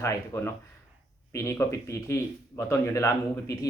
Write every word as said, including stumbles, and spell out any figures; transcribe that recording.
ทยทุกคนเนาะ ปีนี้ก็เป็นปีที่บ่าวต้นอยู่ในร้านหมูเป็นปีที่